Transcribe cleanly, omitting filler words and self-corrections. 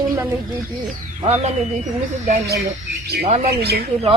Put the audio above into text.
Mani diki, mani diki musi danene, mani diki.